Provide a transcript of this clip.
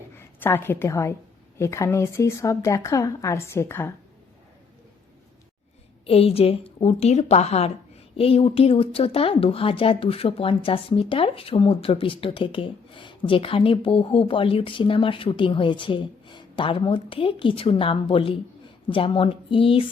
চা খেতে হয়। এখানে এসেই সব দেখা আর শেখা। এই যে উটির পাহাড়, এই উটির উচ্চতা 2250 মিটার সমুদ্রপৃষ্ঠ থেকে, যেখানে বহু বলিউড সিনেমার শুটিং হয়েছে। তার মধ্যে কিছু নাম বলি, যেমন।